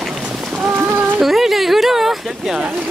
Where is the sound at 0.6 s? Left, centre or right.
Right.